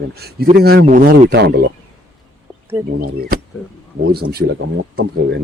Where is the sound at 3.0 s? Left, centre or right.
Right.